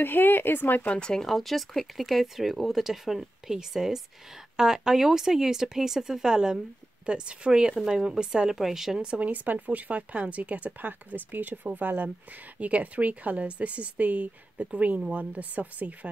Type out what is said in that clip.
Here is my bunting. I'll just quickly go through all the different pieces. I also used a piece of the vellum that's free at the moment with Sale-A-Bration. So when you spend £45, you get a pack of this beautiful vellum. You get three colours. This is the green one, the soft seafoam.